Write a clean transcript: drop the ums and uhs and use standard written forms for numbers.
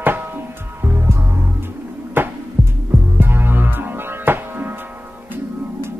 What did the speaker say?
(no speech)